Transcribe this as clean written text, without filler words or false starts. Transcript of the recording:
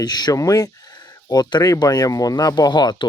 Що ми отримаємо набагато.